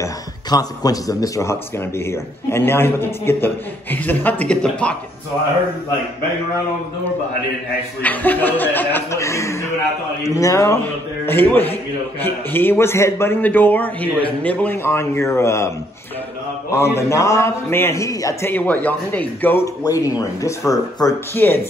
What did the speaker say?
Consequences of Mr. Huck's going to be here, and now he's about to get the pocket. So I heard him like bang around on the door, but I didn't actually know that that's what he was doing. I thought he was up there. He was headbutting the door. He was nibbling on your on the knob. Man, I tell you what, y'all need a goat waiting room just for kids.